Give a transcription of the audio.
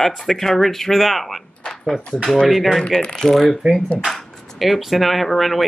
That's the coverage for that one. That's the joy. Pretty darn good. Joy of painting. Oops, and now I have a runaway.